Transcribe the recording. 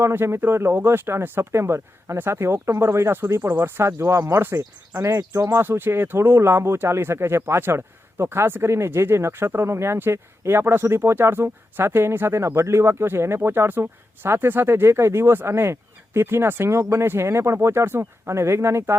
છે મિત્રો, એટલે ઓગસ્ટ અને સપ્ટેમ્બર અને સાથે ઓક્ટોબર મહિના સુધી પણ વરસાદ જોવા મળશે અને ચોમાસું છે એ થોડું લાંબુ ચાલી શકે છે પાછળ. તો ખાસ કરીને જે જે નક્ષત્રોનું જ્ઞાન છે એ આપણા સુધી પહોંચાડશું, સાથે એની સાથેના બદલી વાક્યો છે એને પહોંચાડશું, સાથે સાથે જે કંઈ દિવસ અને તિથિના સંયોગ બને છે એને પણ પહોંચાડશું અને વૈજ્ઞાનિક.